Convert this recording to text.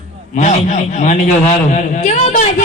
માની જાઓ સારું. કેવા બાજે?